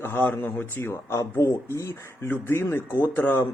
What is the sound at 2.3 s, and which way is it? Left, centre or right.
Speech, left.